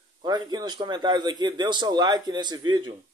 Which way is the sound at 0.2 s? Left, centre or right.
Centre.